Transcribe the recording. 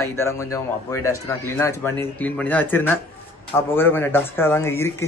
இதெல்லாம் கொஞ்சம் அப்போவே டஸ்ட் தான் க்ளீனாக வச்சு பண்ணி க்ளீன் பண்ணி தான் வச்சுருந்தேன். அப்போ கூட கொஞ்சம் டஸ்ட்டாக தாங்க இருக்குது.